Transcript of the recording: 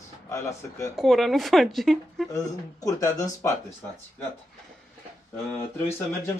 Hai, lasă că... Cora nu face. În curtea din spate stați, gata. Trebuie să mergem.